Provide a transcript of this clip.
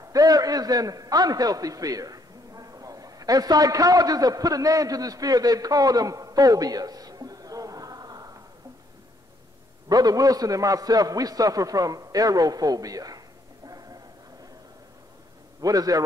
There is an unhealthy fear. And psychologists have put a name to this fear. They've called them phobias. Brother Wilson and myself, we suffer from aerophobia. What is